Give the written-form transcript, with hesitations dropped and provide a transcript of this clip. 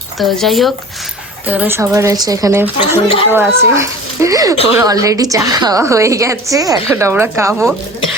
তো যাই হোক, তো এখানে সবাই রয়েছে, এখানে প্রসেনজিৎও আছে, ওর অলরেডি চা খাওয়া হয়ে গেছে, এখন আমরা খাবো।